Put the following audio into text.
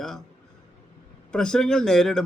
പ്രശ്നങ്ങൾ നേരിടും.